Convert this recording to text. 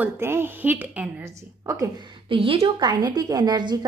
बोलते हैं heat energy. Okay, तो ये जो काइनेटिक एनर्जी का